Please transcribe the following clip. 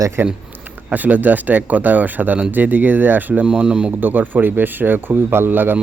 দেখেন আসলে জাস্ট এক কথায় অসাধারণ। যেদিকে যে আসলে মনোমুগ্ধকর পরিবেশ, খুবই ভালো লাগার।